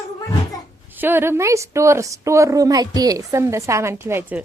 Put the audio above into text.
Showroom नाही, store store room आहे ते, समजा सामान ठेवायचं.